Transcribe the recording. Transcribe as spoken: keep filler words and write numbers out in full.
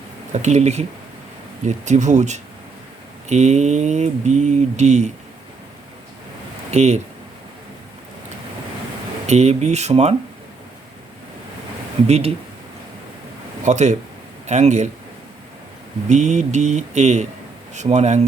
তা কী লিখি যে ত্রিভুজ A B D এর এ বি সমান বিডি, অতএব অ্যাঙ্গেল বিডিএ সমান অ্যাঙ্গেল।